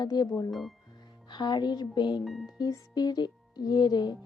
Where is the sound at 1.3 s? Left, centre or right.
Left.